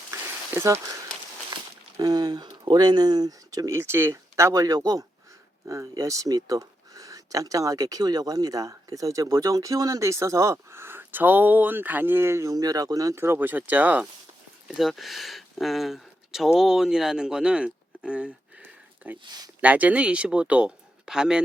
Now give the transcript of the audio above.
그래서 올해는 좀 일찍 따보려고 열심히 또 짱짱하게 키우려고 합니다. 그래서 이제 모종 키우는 데 있어서 저온 단일 육묘라고는 들어보셨죠? 그래서 저온이라는 거는 낮에는 25도, 밤에는